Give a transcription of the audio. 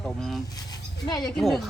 ต้ม แม่อยากกินหนึ่ง